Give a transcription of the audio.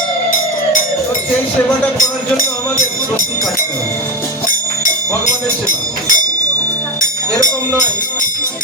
তো সেই সেবাটা করার জন্য আমাদের প্রস্তুত থাকতে হবে। ভগবানের সেবা এরকম নয়।